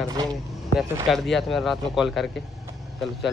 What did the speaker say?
कर देंगे। मैसेज कर दिया था मैंने रात में कॉल करके। चलो चल।